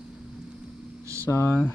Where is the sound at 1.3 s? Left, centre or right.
Left.